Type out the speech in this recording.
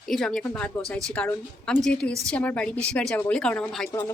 এই যে আমি এখন ভাত বসাইছি, কারণ আমি যেহেতু এসেছি আমার বাড়ি, পিসি বাড়ি যাবো বলে, কারণ আমার ভাইপোর অন্ন।